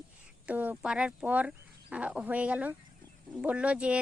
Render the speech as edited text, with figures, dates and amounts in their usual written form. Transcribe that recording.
তো পারার পর হয়ে গেল, বলল যে।